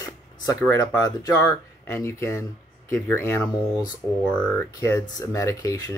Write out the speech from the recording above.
Suck it right up out of the jar, and you can give your animals or kids a medication.